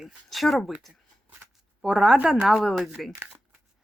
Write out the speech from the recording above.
Що робити? Порада на Великдень.